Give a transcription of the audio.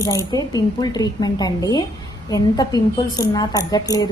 ఇదైతే pimple treatment అండి. ఎంత పింపుల్స్ ఉన్నా తగ్గట్లేదు.